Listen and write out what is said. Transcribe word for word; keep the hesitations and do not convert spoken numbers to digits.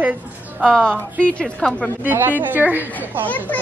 His uh, features come from the teacher.